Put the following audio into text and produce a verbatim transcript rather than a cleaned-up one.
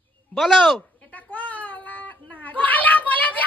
বলো। এটা কলা না, কলা বলে।